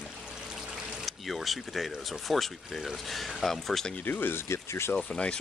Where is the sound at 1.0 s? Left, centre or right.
Centre.